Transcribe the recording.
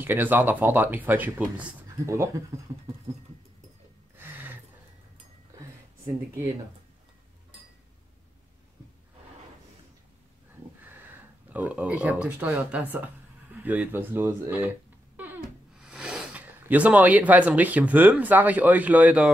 Ich kann ja sagen, der Vater hat mich falsch gebumst, oder? Das sind die Gene. Oh, oh, Ich hab die Steuertasse. Hier geht was los, ey. Hier sind wir jedenfalls im richtigen Film, sage ich euch, Leute.